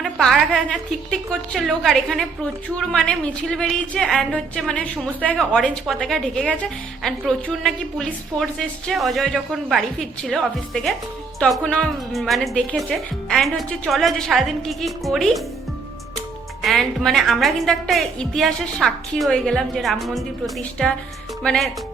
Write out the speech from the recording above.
মানে পা রাখা যায় না, ঠিক ঠিক করছে লোক। আর এখানে প্রচুর মানে মিছিল বেরিয়েছে অ্যান্ড হচ্ছে মানে সমস্ত জায়গায় অরেঞ্জ পতাকা ঢেকে গেছে অ্যান্ড প্রচুর নাকি পুলিশ ফোর্স এসছে। অজয় যখন বাড়ি ফিরছিল অফিস থেকে তখনও মানে দেখেছে। অ্যান্ড হচ্ছে চলো যে সারাদিন কি কি করি। অ্যান্ড মানে আমরা কিন্তু একটা ইতিহাসের সাক্ষী হয়ে গেলাম যে রাম মন্দির প্রতিষ্ঠা মানে।